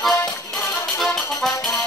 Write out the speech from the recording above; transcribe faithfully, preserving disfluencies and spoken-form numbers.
(no speech)